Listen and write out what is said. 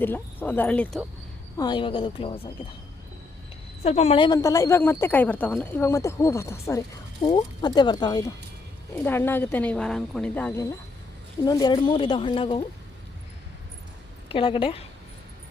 ಇಲ್ಲ. ಸೊ ಅದು ಅರಳಿತ್ತು, ಇವಾಗ ಅದು ಕ್ಲೋಸ್ ಆಗಿದೆ. ಸ್ವಲ್ಪ ಮಳೆ ಬಂತಲ್ಲ, ಇವಾಗ ಮತ್ತೆ ಕಾಯಿ ಬರ್ತಾವಲ್ಲ, ಇವಾಗ ಮತ್ತೆ ಹೂ ಬರ್ತಾವೆ, ಸಾರಿ, ಹೂವು ಮತ್ತೆ ಬರ್ತಾವೆ. ಇದು ಹಣ್ಣಾಗುತ್ತೇನೆ ಈ ವಾರ ಅಂದ್ಕೊಂಡಿದ್ದೆ, ಆಗಲಿಲ್ಲ. ಇನ್ನೊಂದು ಎರಡು ಮೂರು ಇದಾವೆ ಹಣ್ಣಾಗೋವು ಕೆಳಗಡೆ.